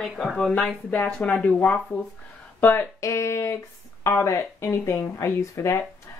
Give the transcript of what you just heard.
Make up a nice batch when I do waffles, but eggs, all that, anything I use for that.